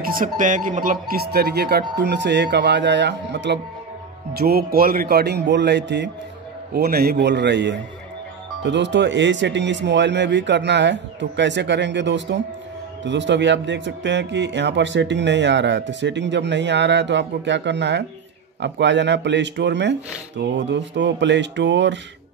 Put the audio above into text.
देख सकते हैं कि मतलब किस तरीके का टून से एक आवाज़ आया, मतलब जो कॉल रिकॉर्डिंग बोल रही थी वो नहीं बोल रही है। तो दोस्तों यही सेटिंग इस मोबाइल में भी करना है, तो कैसे करेंगे दोस्तों? तो दोस्तों अभी आप देख सकते हैं कि यहाँ पर सेटिंग नहीं आ रहा है। तो सेटिंग जब नहीं आ रहा है तो आपको क्या करना है, आपको आ जाना है प्ले स्टोर में। तो दोस्तों प्ले स्टोर।